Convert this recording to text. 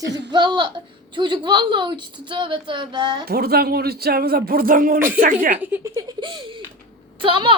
Çocuk valla uçtu, tövbe tövbe. Buradan konuşacağımıza buradan konuşsak ya. Tamam.